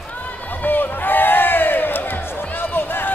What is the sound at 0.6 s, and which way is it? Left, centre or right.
Crowd, left.